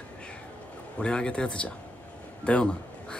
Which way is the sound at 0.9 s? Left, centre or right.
Centre.